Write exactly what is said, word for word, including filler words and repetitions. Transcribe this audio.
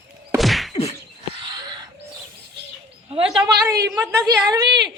હવે તમારી હિંમત નથી હારવી.